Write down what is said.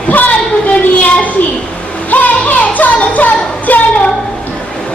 ফল দুটো নিয়ে আসি। হ্যাঁ হ্যাঁ, চলো চলো চলো।